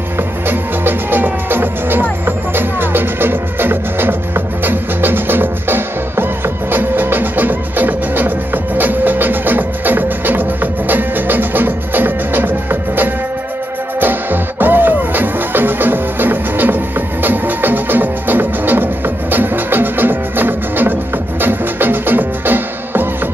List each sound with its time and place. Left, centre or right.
0.5 s music: right